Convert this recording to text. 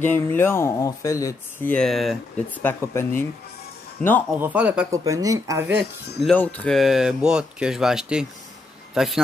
Game là, on fait le petit pack opening. Non, on va faire le pack opening avec l'autre boîte que je vais acheter. Fait que finalement,